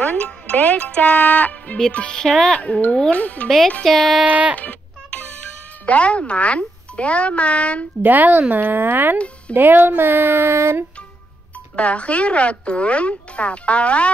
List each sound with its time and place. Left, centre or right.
0.0 s speech: left
1.9 s music: left
2.1 s speech: centre
2.6 s speech: left
2.9 s music: left
3.2 s speech: left
3.4 s speech: centre
4.2 s speech: right
4.6 s a sound: left
5.9 s speech: left
8.0 s speech: right
8.6 s speech: right
11.7 s speech: left